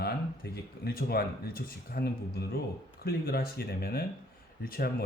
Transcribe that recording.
대기 1초만 1초씩 하는 부분으로 클릭을 하시게 되면은 1초에 한 번.